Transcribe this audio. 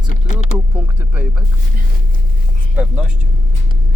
Akceptują tu punkty payback? Z pewnością.